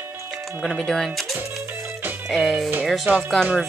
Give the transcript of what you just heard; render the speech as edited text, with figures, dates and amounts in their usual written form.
I'm going to be doing a airsoft gun review.